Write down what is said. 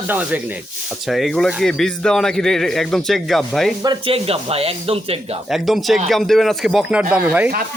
দামে প্রেগনেন্ট। আচ্ছা, এগুলো কি বীজ দেওয়া নাকি একদম চেক গাব ভাই? একবার চেক গাব ভাই, একদম চেক গাব। একদম চেক গাম দেবেন আজকে বকনার দামে ভাই। 7।